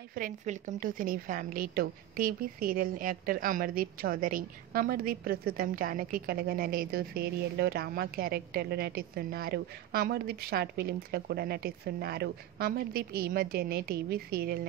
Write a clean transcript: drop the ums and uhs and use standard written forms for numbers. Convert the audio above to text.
Hi friends, welcome to Cine Family 2. TV serial actor Amardeep Chowdary. Amardeep ప్రస్తుతం జానకి కలగనలేదు సీరియల్లో రామా క్యారెక్టర్లో నటిస్తున్నారు. అమర్దీప్ షార్ట్ ఫిలిమ్స్లో కూడా నటిస్తున్నారు. అమర్దీప్ ఈ మధ్యనే టీవీ సీరియల్.